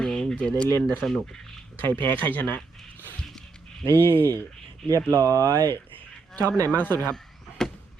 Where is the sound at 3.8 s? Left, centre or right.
Left.